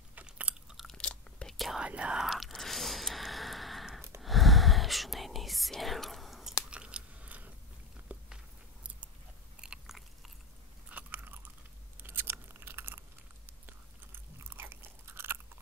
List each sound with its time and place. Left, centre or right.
0.3 s chewing: centre
0.9 s crunch: centre
1.8 s whispering: centre
2.2 s squish: centre
4.2 s whispering: centre
6.7 s biting: centre
8.1 s a sound: right
9.6 s biting: centre
10.9 s crunch: right
14.4 s biting: right